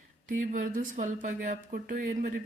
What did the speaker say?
T ಬರೆದು ಸ್ವಲ್ಪ gap ಕೊಟ್ಟು ಏನು ಬರಿಬೇಕು?